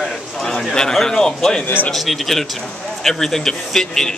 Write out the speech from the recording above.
I don't know I'm playing this, I just need to get it to everything to fit in it.